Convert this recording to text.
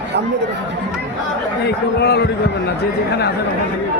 এই কেউ লড়ালড়ি করবেন না, যে যেখানে আছেন ওখান থেকে।